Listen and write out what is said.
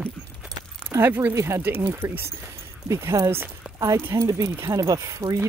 I've really had to increase because I tend to be kind of a free